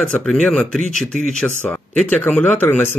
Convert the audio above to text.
Примерно 3-4 часа. Эти аккумуляторы на